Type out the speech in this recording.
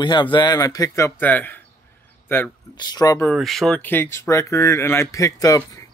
We have that, and I picked up that Strawberry Shortcakes record, and I picked up